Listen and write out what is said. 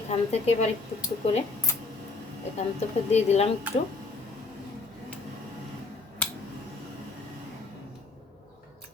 এখান থেকে এবার একটু একটু করে এখান থেকে দিয়ে দিলাম একটু।